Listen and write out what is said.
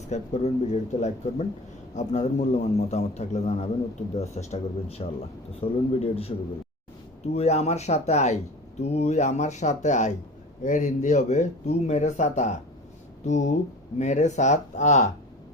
Subscribe করবেন, ভিডিওটিতে like করবেন, আপনাদের মূল্যবান মতামত থাকলে জানাবেন, উত্তর দেওয়ার চেষ্টা করবেন ইনশাআল্লাহ। তো চলুন ভিডিওটি শুরু করি। তুই আমার সাথে আয়, তুই আমার সাথে আয়, এর হিন্দি হবে তু মেরে সাথ আ, তু মেরে সাথ আ।